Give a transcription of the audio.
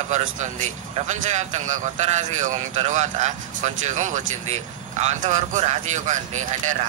పరుస్తుంది. ప్రపంచవ్యాప్తంగా కొత్త రాతి యుగం తరువాత కంచు యుగం వచ్చింది. అంతవరకు రాతి యుగాన్ని అంటే.